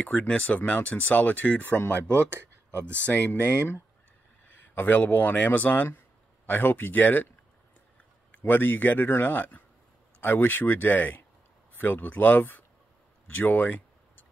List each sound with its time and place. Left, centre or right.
0.0 s speech: left
1.6 s a man's voice: left
2.0 s speech: right
3.1 s a man's voice: left
8.3 s a man's voice: left